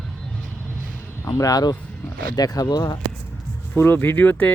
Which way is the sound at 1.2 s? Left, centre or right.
Left.